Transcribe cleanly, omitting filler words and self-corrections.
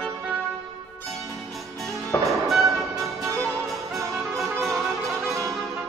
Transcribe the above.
(no speech)